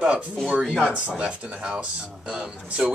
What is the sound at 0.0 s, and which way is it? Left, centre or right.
Speech, right.